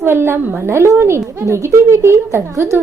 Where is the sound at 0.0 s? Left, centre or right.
Right.